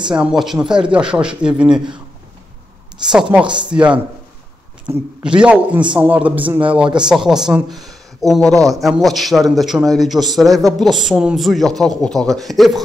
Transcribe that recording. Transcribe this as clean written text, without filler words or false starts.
Əmlakını, fərdi yaşayış evini satmaq istəyən real insanlar da bizimlə əlaqə saxlasın. Onlara əmlak işlərində köməklik göstərək və bu da sonuncu yataq otağı. Ev.